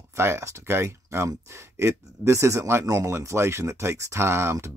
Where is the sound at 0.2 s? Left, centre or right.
Right.